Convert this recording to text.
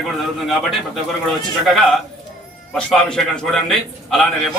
కూడా జరుగుతుంది కాబట్టి ప్రతి ఒక్కరు కూడా వచ్చి చక్కగా పుష్పాభిషేకం చూడండి. అలానే రేపు.